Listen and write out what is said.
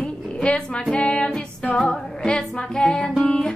It's my candy store, it's my candy.